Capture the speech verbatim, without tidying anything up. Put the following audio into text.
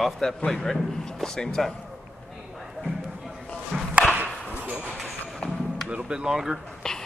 Off that plate, right? At the same time. There we go. A little bit longer.